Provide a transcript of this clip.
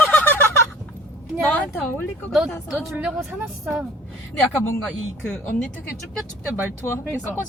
그냥 너한테 어울릴 것 같아서. 너 주려고 사놨어. 근데 약간 뭔가 이 그 언니 특유의 쭈뼛쭈뼛 말투와 함께 그러니까. 섞어진.